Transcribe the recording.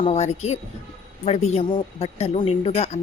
అమ్మవారికి వడిబియ్యము, బట్టలు నిండుగా.